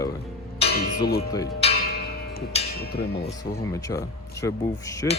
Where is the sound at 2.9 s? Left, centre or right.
Left.